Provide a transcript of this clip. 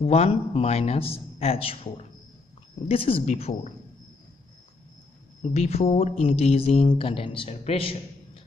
1 minus H4. This is before increasing condenser pressure.